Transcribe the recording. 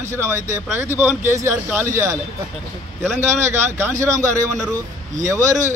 కాన్షీరామ్ అయితే ప్రగతి భవన్ కేసీఆర్ ఖాళీ చేయాలి. తెలంగాణ కాన్షీరామ్ గారు ఏమన్నారు, ఎవరు